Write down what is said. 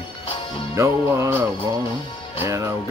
You know what I want, and I've